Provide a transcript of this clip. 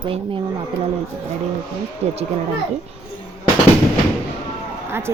మేము మా పిల్లలు రెడీ అయిపోయి చర్చికి వెళ్ళడానికి. ఆ.